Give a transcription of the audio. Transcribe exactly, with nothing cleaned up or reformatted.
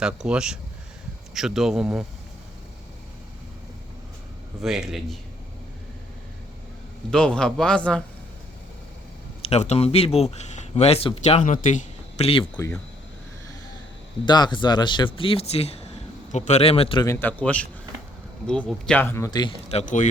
Також в чудовому вигляді. Довга база. Автомобіль був весь обтягнутий плівкою. Дах зараз ще в плівці, по периметру він також був обтягнутий такою.